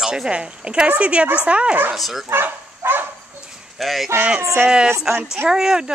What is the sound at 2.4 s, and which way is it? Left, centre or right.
Bow-wow, right.